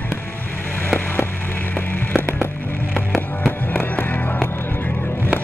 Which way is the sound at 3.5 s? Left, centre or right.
Left.